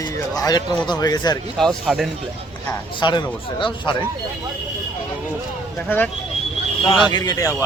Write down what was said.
আগেরটার মতন হয়ে গেছে আর কি। তাও সাডেন প্ল্যান। হ্যাঁ, সাডেন অবশ্যই, এটাও সাডেন। দেখা যাক। আগের গেটে যাবো।